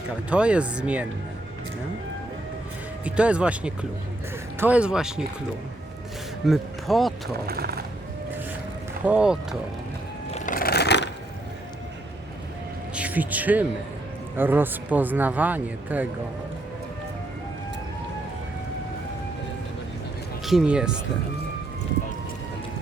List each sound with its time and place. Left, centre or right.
0.3 s speech: centre
3.0 s speech: centre
6.4 s speech: centre
7.4 s speech: right
9.0 s speech: centre
10.3 s a sound: left
12.9 s speech: centre
20.4 s speech: centre